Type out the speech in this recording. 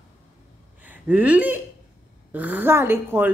Li rale kò l.